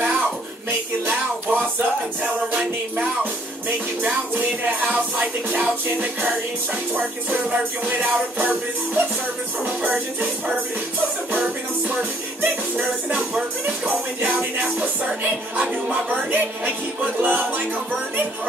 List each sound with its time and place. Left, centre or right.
0.7 s music: right
15.9 s music: right